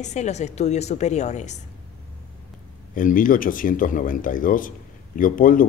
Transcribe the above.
Los estudios superiores. En 1892, Leopoldo